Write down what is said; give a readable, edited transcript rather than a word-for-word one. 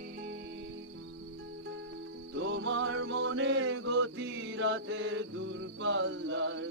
তোমার মনের গতি রাতের দূরপাল্লার।